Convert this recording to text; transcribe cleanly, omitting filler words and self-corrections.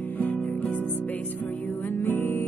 There isn't space for you and me.